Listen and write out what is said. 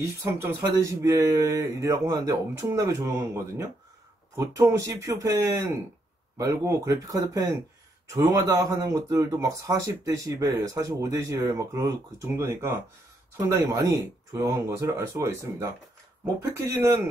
23.4dB이라고 하는데 엄청나게 조용한 거거든요. 보통 CPU 팬 말고 그래픽카드 팬 조용하다 하는 것들도 막 40dB, 45dB 막 그런 그 정도니까 상당히 많이 조용한 것을 알 수가 있습니다. 뭐 패키지는